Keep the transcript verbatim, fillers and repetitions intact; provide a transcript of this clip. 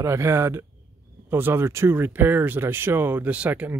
I've had those other two repairs that I showed, the second and